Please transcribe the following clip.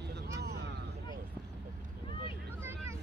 Do końca.